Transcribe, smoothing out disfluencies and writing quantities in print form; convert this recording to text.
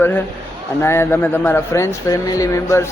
છે. અને અહીંયા તમે તમારા friends, family members.